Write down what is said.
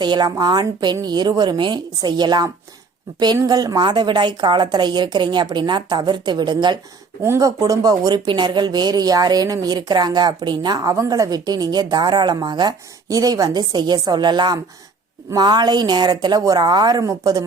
செய்யலாம். ஆண் பெண் இருவருமே செய்யலாம். பெண்கள் மாதவிடாய் காலத்தில் இருக்கிறீங்க அப்படின்னா தவிர்த்து விடுங்கள். உங்கள் குடும்ப உறுப்பினர்கள் வேறு யாரேனும் இருக்கிறாங்க அப்படின்னா அவங்கள விட்டு நீங்கள் தாராளமாக இதை செய்ய சொல்லலாம். மாலை நேரத்தில் ஒரு 6:30.